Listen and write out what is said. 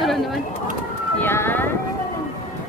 Ano naman? Yan.